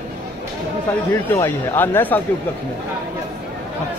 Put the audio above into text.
इतनी सारी भीड़ क्यों आई है आज नए साल के उपलक्ष्य में?